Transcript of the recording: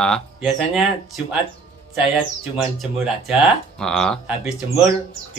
Biasanya Jumat saya cuma jemur aja. Habis jemur.